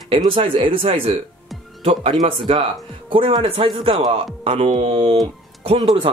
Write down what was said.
M サイズ、L サイズとありますが、これはね、サイズ感は、コンドルさん。